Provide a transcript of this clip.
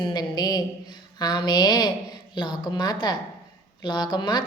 ఆమె లోకమాత. లోకమాత.